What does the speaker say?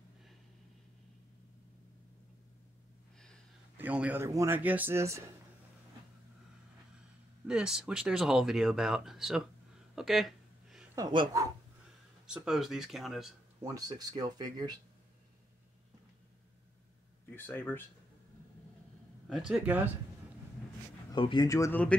The only other one, I guess, is this, which there's a whole video about. So, okay. Oh, well, suppose these count as 1/6 scale figures. A few sabers. That's it, guys. Hope you enjoyed the little video.